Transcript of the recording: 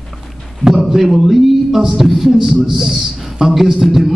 But they will leave us defenseless against the demonic.